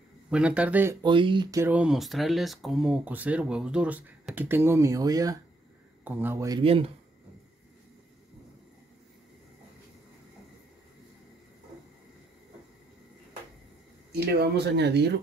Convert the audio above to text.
Buena tarde, hoy quiero mostrarles cómo cocer huevos duros. Aquí tengo mi olla con agua hirviendo. Y le vamos a añadir